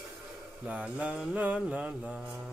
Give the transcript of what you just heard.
La la la la la.